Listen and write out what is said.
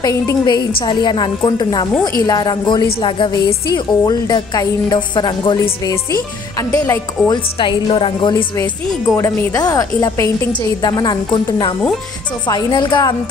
Painting వేయించాలి అని అనుకుంటున్నాము. ఇలా రంగోలీస్ లాగా వేసి, old kind of రంగోలీస్ వేసి, అంటే లైక్ ఓల్డ్ స్టైల్లో రంగోలీస్ వేసి గోడ మీద ఇలా పెయింటింగ్ చేయిద్దామని అనుకుంటున్నాము. సో ఫైనల్గా అంతా.